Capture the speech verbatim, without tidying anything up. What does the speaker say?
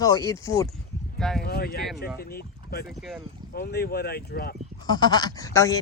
So eat food. ไก่ Oh yeah, Chicken. Chicken eat, but Chicken. Only what I drop. เราเฮ็ด.